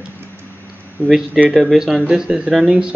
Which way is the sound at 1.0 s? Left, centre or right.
Left.